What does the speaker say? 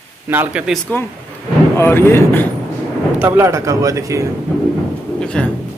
नाल कहते हैं इसको। और ये तबला ढका हुआ है, देखिए, ठीक है।